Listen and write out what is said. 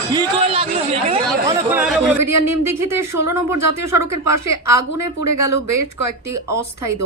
উলুবেড়িয়ার নিমদিঘিতে 16 নম্বর জাতীয় সড়কের পাশে আগুনে পুড়ে গেল বেশ কয়েকটি অস্থায়ী।